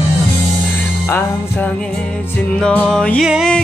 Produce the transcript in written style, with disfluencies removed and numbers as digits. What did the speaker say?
앙상해진 너의.